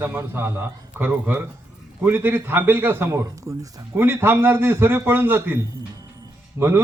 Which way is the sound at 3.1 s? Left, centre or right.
Right.